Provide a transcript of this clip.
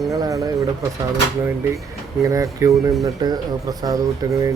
ജനങ്ങളാണ് ഇവിടെ പ്രസാദൂട്ടിന് വേണ്ടി ഇങ്ങനെ ക്യൂ നിന്നിട്ട് പ്രസാദൂട്ടിന് വേണ്ടി.